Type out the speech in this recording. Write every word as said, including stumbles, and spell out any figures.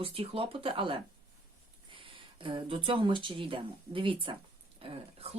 Пусті хлопоти, але до цього ми ще дійдемо. Дивіться,